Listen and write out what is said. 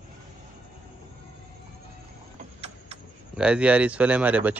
Guys यार इस वाले हमारे बच्चे।